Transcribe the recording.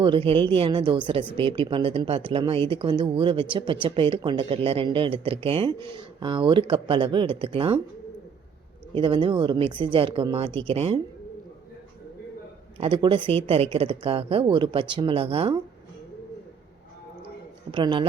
ஒரு ஹெல்த்தியான தோசை ரெசிபி எப்படி பண்ணுறதுன்னு பார்த்துடலாமா? இதுக்கு வந்து ஊற வச்ச பச்சைப்பயிறு கொண்டக்கடலை ரெண்டும் எடுத்திருக்கேன். ஒரு கப் அளவு எடுத்துக்கலாம். இதை வந்து ஒரு மிக்ஸி ஜாருக்கு மாற்றிக்கிறேன். அது கூட சேர்த்து அரைக்கிறதுக்காக ஒரு பச்சை மிளகாய், அப்புறம் நல்லா